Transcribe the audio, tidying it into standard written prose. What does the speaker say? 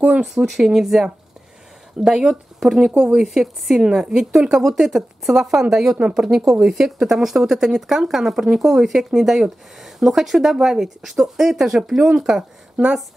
Коем случае нельзя. Дает парниковый эффект сильно. Ведь только вот этот целлофан дает нам парниковый эффект, потому что вот эта нетканка, она парниковый эффект не дает. Но хочу добавить, что эта же пленка нас